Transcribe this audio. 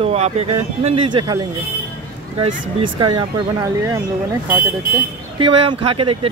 तो आप एक नहीं दीजिए, खा लेंगे। गाइस 20 का यहाँ पर बना लिया है हम लोगों ने, खा के देखते हैं। ठीक है भाई, हम खा के देखते हैं।